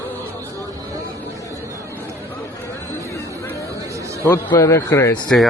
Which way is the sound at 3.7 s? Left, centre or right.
Right.